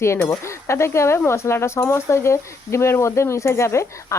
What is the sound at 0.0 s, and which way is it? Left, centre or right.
Speech, left.